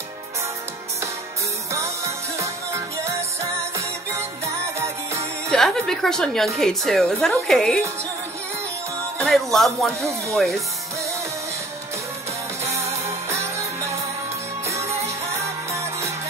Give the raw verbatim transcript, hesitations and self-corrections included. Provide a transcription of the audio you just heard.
Dude, I have a big crush on Young K too. Is that okay? And I love Wonpil's voice.